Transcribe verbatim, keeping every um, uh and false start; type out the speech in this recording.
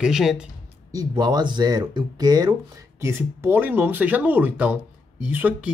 Que, gente? Igual a zero. Eu quero que esse polinômio seja nulo. Então, isso aqui.